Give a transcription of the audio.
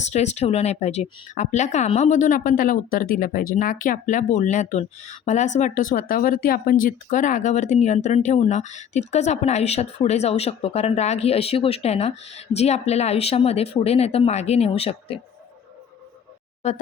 Stress ठेवलं नाही पाहिजे. आपल्या कामामधून आपण त्याला उत्तर दिलं पाहिजे, ना की आपल्या बोलण्यातून. मला असं वाटतं स्वतःवरती आपण जितकं रागावरती नियंत्रण ठेवू ना, तितकंच आपण आयुष्यात पुढे जाऊ शकतो. कारण राग ही अशी गोष्ट आहे ना, जी आपल्याला आयुष्यामध्ये पुढे नाही तर मागे नेऊ शकते.